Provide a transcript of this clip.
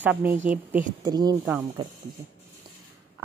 सब में ये बेहतरीन काम करती है।